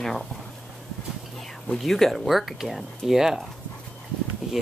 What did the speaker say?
Yeah. Well, you got to work again. Yeah. Yeah.